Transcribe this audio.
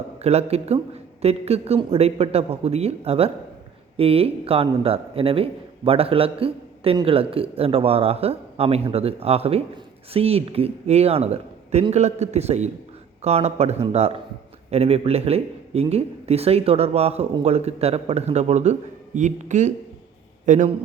கிழக்கிற்கும் தெற்குக்கும் இடைப்பட்ட பகுதியில் அவர் ஏயை காண்கின்றார். எனவே வடகிழக்கு தென்கிழக்கு என்றவாறாக அமைகின்றது. ஆகவே சியிற்கு ஏ ஆனவர் தென்கிழக்கு திசையில் காணப்படுகின்றார். எனவே பிள்ளைகளே, இங்கு திசை தொடர்பாக உங்களுக்கு தரப்படுகின்ற பொழுது இற்கு எனும்.